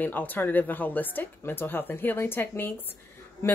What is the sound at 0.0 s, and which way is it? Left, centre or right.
Speech, left.